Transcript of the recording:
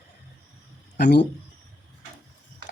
আমি।